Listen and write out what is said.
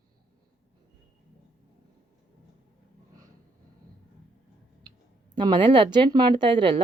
ನಮ್ಮ ಮನೇಲಿ ಅರ್ಜೆಂಟ್ ಮಾಡ್ತಾಯಿದ್ರೆಲ್ಲ.